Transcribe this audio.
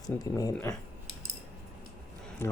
เซนติเมตรอ่ะ